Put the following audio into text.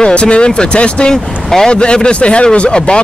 Sent it in for testing. All the evidence they had was a box.